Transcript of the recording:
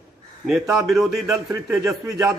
नेता विरोधी दल श्री तेजस्वी यादव।